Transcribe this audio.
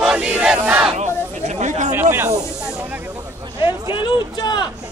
Libertad. ¡El que lucha!